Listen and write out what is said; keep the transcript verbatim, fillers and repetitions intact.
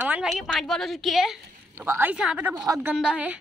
अमान भाई ये पांच बॉल हो चुकी है। तो गाइस यहाँ पे तो बहुत गंदा है।